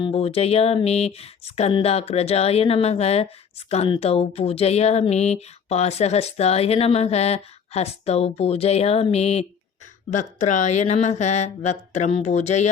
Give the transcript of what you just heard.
பூஜயாமி. ஸ்கந்தாக்ரஜாய நமக ஸ்கந்தௌ பூஜயாமி. பாசஹஸ்தாய நமக ஹஸ்தௌ பூஜயாமி. வக்த்ராய நமக வக்த்ரம்.